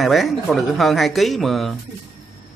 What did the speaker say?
Bán còn được hơn 2 kg mà.